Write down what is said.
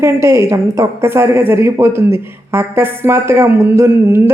ఎందుకంటే ఇదంతా ఒక్కసారిగా జరిగిపోతుంది. అకస్మాత్తుగా ముందు.